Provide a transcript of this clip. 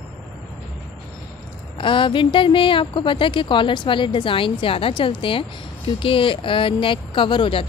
Winter में आपको पता है कि कॉलर्स वाले डिज़ाइन ज़्यादा चलते हैं क्योंकि नेक कवर हो जाता।